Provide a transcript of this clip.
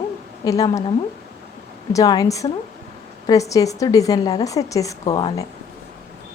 ఇలా మనము జాయింట్స్ను ప్రెస్ చేస్తూ డిజైన్ లాగా సెట్ చేసుకోవాలి.